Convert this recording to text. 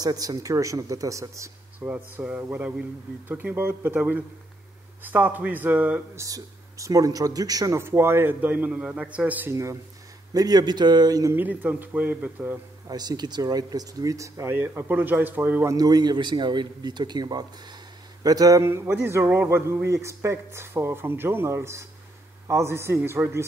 Sets and curation of data sets. So that's what I will be talking about, but I will start with a small introduction of why Diamond Open Access in maybe a bit in a militant way, but I think it's the right place to do it. I apologize for everyone knowing everything I will be talking about. But what is the role, what do we expect from journals? Are these things,